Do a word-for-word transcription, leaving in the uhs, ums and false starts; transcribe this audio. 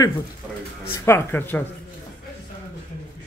Prvi put. Svaka čast.